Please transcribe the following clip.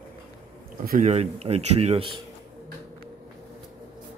I figure I'd treat us.